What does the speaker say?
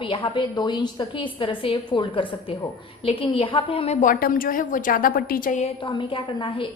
यहाँ पे 2 इंच तक ही इस तरह से फोल्ड कर सकते हो, लेकिन यहाँ पे हमें बॉटम जो है वो ज़्यादा पट्टी चाहिए, तो हमें क्या करना है,